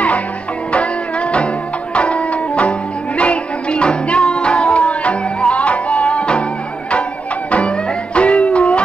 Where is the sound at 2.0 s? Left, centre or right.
Left.